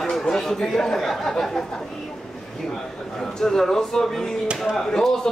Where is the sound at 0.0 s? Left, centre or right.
Centre.